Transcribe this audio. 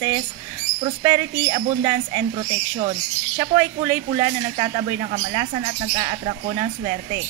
Prosperity, abundance, and protection. Siya po ay kulay pula na nagtataboy ng kamalasan at nag-a-attract po ng swerte.